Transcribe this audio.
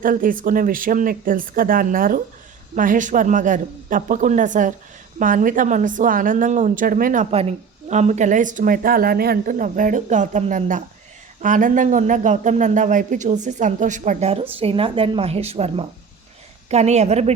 తీసుకునే విషయం నీకు తెలుసు కదా అన్నారు మహేష్ వర్మ గారు. తప్పకుండా సార్, మాన్విత మనసు ఆనందంగా ఉంచడమే నా పని. ఆమెకు ఎలా ఇష్టమైతే అలానే అంటూ నవ్వాడు గౌతమ్ నందా. ఆనందంగా ఉన్న గౌతమ్ నందా వైపు చూసి సంతోషపడ్డారు శ్రీనాథ్ అండ్ మహేష్ వర్మ. కానీ ఎవరి